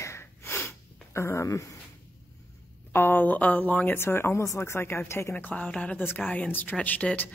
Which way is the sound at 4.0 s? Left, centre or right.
Left.